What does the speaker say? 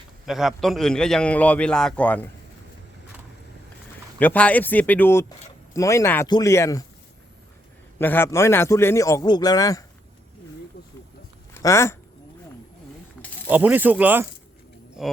นะครับ ต้นอื่นก็ยังรอเวลาก่อน เดี๋ยวพา FC ไปดูน้อยหนาทุเรียนนะครับ น้อยหนาทุเรียนนี่ออกลูกแล้วนะ ฮะ อ๋อพรุ่งนี้สุกเหรอ?